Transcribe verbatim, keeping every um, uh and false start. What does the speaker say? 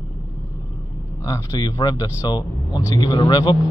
after you've revved it. So once you give it a rev up,